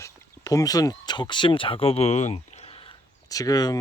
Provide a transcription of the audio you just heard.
봄순 적심 작업은 지금